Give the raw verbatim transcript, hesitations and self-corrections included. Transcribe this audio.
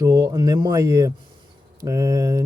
Що немає е,